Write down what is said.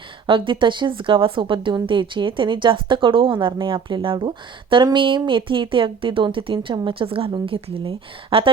अगदी तशीच गव्हासोबत देऊन द्यायची आहे, त्याने जास्त कडू होणार नाही आपले लाडू. तर मी मेथी इथे अगदी 2 ते 3 चम्मचच घालून घेतलेले आहे. आता.